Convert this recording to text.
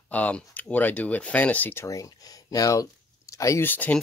What I do with fantasy terrain. Now, I use tin.